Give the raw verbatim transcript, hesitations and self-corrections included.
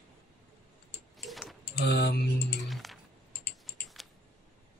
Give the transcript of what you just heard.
เอ่อ